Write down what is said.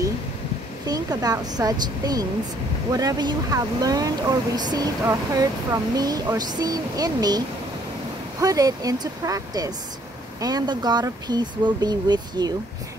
Think about such things. Whatever you have learned or received or heard from me or seen in me, put it into practice, and the God of peace will be with you.